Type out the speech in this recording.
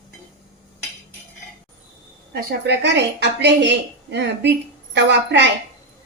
अशा प्रकारे आपले हे बीट तवा फ्राय.